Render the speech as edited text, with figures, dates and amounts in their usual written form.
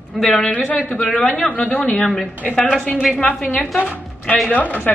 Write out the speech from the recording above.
De lo nerviosa que estoy por el baño, no tengo ni hambre. Están los English Muffin estos, hay dos, o sea.